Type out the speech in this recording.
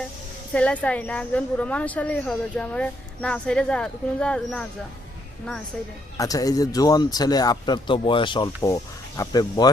ছেলে চাই না, একজন বুড়ো মানুষ হলেই হবে যে আমার না সাইডে যা কোনো যা না যা না সাইডে। আচ্ছা, এই যে জোয়ান ছেলে, আপনার তো বয়স অল্প, আপনি বয়স।